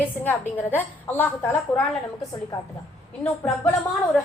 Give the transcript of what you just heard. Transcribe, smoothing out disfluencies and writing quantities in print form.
பேசுங்க அப்படிங்கறத அல்லாஹு தாலா குர்ஆன்ல நமக்கு சொல்லி காட்டுதான். இன்னும் பிரபலமான ஒரு